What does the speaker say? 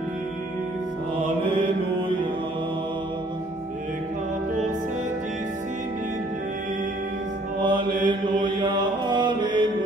Alleluia. Peccatos et dissimilis, Alleluia, Alleluia.